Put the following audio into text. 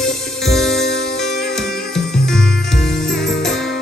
(no speech)